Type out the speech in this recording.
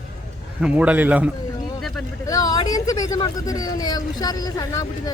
ಮೂಡಲಿಲ್ಲ ಅವನು. ಆಡಿಯನ್ಸ್ ಬೇಜಾರ್ ಮಾಡ್ಕೋತಾರೆ, ಹುಷಾರಿಲ್ಲ, ಸಣ್ಣ ಆಗ್ಬಿಟ್ಟಿದ್ದಾನೆ.